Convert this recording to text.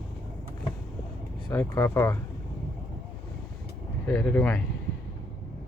ซ้ายขวาพอ โอเคได้ดูใหม่